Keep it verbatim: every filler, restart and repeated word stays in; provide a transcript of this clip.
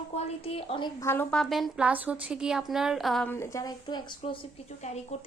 Quality অনেক ভালো পাবেন। প্লাস হচ্ছে গিয়ে আপনার যারা একটু এক্সক্লুসিভ কিছু ক্যারি করতে।